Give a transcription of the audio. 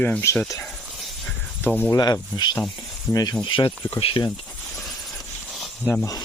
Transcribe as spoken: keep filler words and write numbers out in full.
Przed tą ulewą, już tam miesiąc przed wykosiłem to. Nie ma.